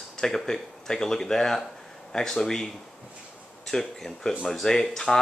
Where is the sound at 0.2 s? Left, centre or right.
Centre.